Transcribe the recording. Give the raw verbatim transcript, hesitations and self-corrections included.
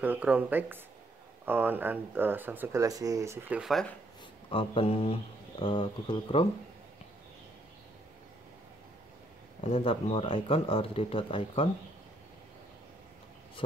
Google Chrome page on and uh, Samsung Galaxy Z Flip five. Open uh, Google Chrome and then tap more icon or three dot icon.